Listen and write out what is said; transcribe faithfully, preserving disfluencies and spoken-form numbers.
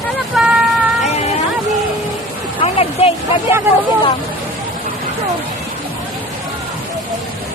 Hello pa! Ayan. Ang nag-date. Nag-date po sila.